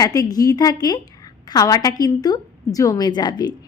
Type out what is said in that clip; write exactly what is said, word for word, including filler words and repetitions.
সাথে ঘি থাকে, খাওয়াটা কিন্তু জমে যাবে।